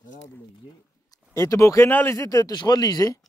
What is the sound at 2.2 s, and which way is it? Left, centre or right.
Speech, left.